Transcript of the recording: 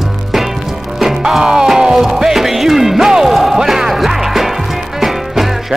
Oh, baby, you know what I like.